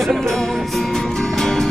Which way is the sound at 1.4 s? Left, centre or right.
Centre.